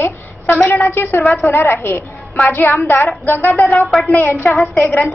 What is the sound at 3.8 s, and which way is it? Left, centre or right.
Speech, centre.